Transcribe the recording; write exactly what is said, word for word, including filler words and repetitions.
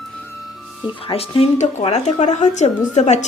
এই first time তো কড়াতে করা হচ্ছে, বুঝতে পারছি।